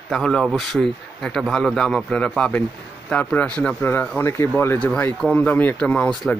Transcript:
তাহলে অবশ্যই একটা ভালো দাম আপনারা পাবেন। তারপরে আসেন, আপনারা অনেকেই বলে যে ভাই কম দামি একটা মাউস লাগবে।